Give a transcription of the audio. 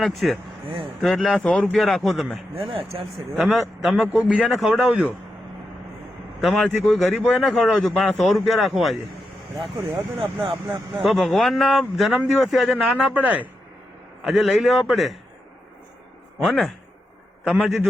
છે. હે. તો એટલે આ 100 રૂપિયા રાખો તમે. ના ના, ચાલશે, રહેવા. તમે કોઈ બીજાને ખવડાવજો, તમારાથી કોઈ ગરીબ હોય એને ખવડાવજો, પણ આ 100 રૂપિયા રાખો આજે. રાખો, રહેવા દો ને, આપના આપના આપના. તો ભગવાનના જન્મદિવસે આજે ના ના પડાય, આજે લઈ લેવા પડે, હો ને? તમારે જે.